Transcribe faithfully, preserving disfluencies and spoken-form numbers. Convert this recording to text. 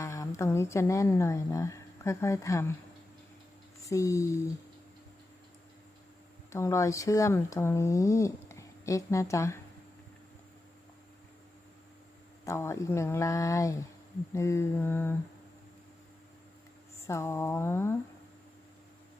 ามตรงนี้จะแน่นหน่อยนะ ค่อยๆทำ สี่ ตรงรอยเชื่อมตรงนี้ X นะจ๊ะ ต่ออีกหนึ่งลายหนึ่ง สอง